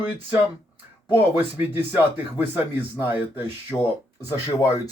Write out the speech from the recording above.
По 80-х ви самі знаєте, що зашивають.